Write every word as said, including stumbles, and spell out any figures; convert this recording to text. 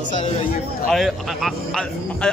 I, I, I, I,